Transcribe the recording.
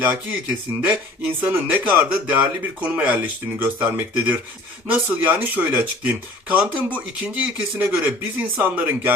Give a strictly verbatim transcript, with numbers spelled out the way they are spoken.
Ahlaki ilkesinde insanın ne kadar da değerli bir konuma yerleştiğini göstermektedir. Nasıl yani, şöyle açıklayayım. Kant'ın bu ikinci ilkesine göre biz insanların